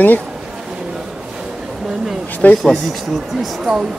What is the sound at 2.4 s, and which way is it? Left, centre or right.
Speech, left.